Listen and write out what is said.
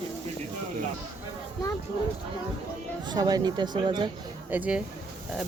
সবাই নিতেছে বাজার। এই যে।